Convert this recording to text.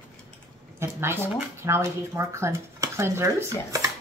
It's nice. Cool. Can always use more cleansers. Yes.